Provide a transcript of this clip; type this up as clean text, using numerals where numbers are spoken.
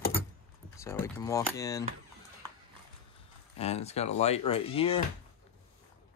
So we can walk in, and it's got a light right here.